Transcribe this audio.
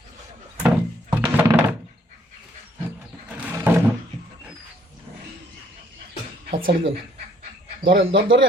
হাত ছাড়ি দেন, ধরেন, ধরে।